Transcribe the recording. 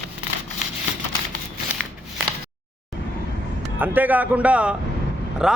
అంతేకాకుండా.